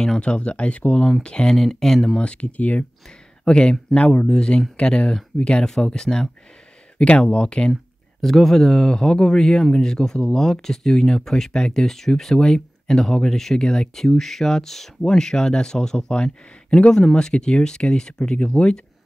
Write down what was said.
On top of the Ice Golem, Cannon, and the Musketeer. Okay, now we're losing. We gotta focus now. We gotta lock in. Let's go for the Hog over here. I'm gonna just go for the log, just to, you know, push back those troops away. And the Hog Rider should get like 2 shots. 1 shot, that's also fine. Gonna go for the Musketeer, Skellies to protect the Void.